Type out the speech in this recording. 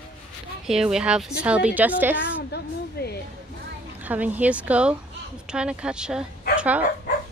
Here we have Selby Justice. Down, don't move it. Having his go of trying to catch a trout.